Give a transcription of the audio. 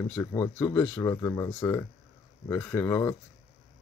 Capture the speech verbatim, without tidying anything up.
שכמו ט"ו בשבט למעשה, מכינות.